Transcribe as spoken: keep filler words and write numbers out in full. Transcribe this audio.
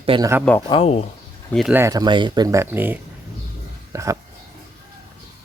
เป็นนะครับ บอกเอ้ามีดแร่ทำไมเป็นแบบนี้ นะครับ